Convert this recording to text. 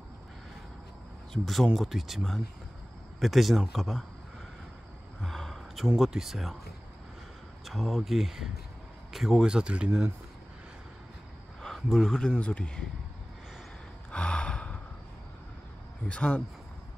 좀 무서운 것도 있지만 멧돼지 나올까봐 좋은 것도 있어요. 저기 계곡에서 들리는 물 흐르는 소리. 여기 산.